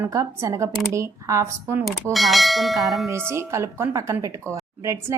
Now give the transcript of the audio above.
1 cup శనగపిండి, half spoon ఉప్పు, half spoon కారం వేసి కలుపుకొని పక్కన పెట్టుకోవాలి. బ్రెడ్.